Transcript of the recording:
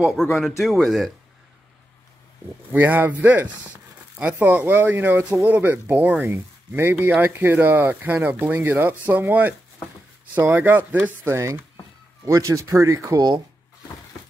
What we're going to do with it. We have this. I thought, well, you know, it's a little bit boring. Maybe I could kind of bling it up somewhat. So I got this thing, which is pretty cool.